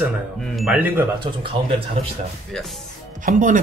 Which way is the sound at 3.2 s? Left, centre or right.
Right.